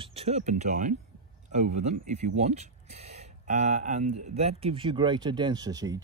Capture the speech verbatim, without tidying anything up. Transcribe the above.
Turpentine over them if you want, uh, and that gives you greater density.